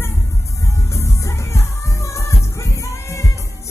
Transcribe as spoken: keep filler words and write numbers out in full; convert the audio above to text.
Say I was created.